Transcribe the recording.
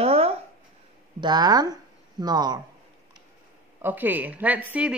dan 0. Okay, let's see.